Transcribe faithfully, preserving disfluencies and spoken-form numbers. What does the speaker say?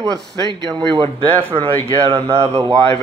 Was thinking we would definitely get another live.